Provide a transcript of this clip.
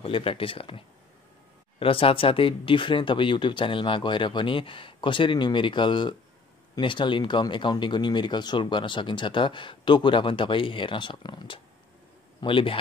तपाईँले प्र्याक्टिस गर्ने र साथसाथै डिफ्रेन्ट तपाईँ युट्युब च्यानलमा गएर पनि कसरी numerical national income एकाउन्टिङको numerical solve गर्न सकिन्छ त, त्यो कुरा पनि तपाईँ हेर्न सक्नुहुन्छ। मैले।